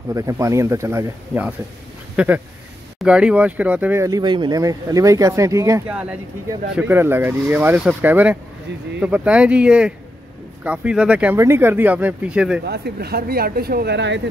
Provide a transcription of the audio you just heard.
वो देखें पानी अंदर चला गया यहाँ से। गाड़ी वॉश करवाते हुए अली भाई मिले हमें। अली भाई कैसे हैं? ठीक है, क्या हाल है जी? ठीक है, शुक्र अल्लाह का जी। ये हमारे सब्सक्राइबर हैं जी। तो बताएं जी, ये काफ़ी ज़्यादा कैम्बर नहीं कर दी आपने पीछे से? बस इब्रार भी ऑटो शो वगैरह आए थे।